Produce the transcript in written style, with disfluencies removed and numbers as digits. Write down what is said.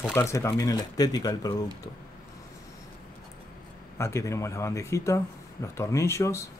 Enfocarse también en la estética del producto. Aquí tenemos la bandejita, los tornillos.